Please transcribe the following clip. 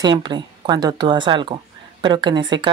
Siempre, cuando tú das algo, pero que en este caso.